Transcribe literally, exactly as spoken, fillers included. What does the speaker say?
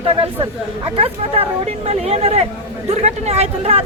ಗೊತ್ತಾಗಲ್ಲ ಸರ್. ಅಕಸ್ಮಾತ್ ಆ ರೋಡಿನ ಮೇಲೆ ಏನಾರೇ ದುರ್ಘಟನೆ ಆಯ್ತಂದ್ರೆ.